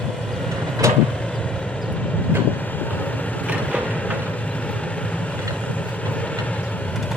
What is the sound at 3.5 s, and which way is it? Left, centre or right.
Train, right.